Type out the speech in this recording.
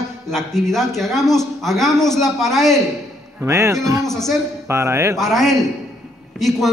La actividad que hagamos, hagámosla para Él. Amén. ¿Para quién la vamos a hacer? Para Él. Para Él. Y cuando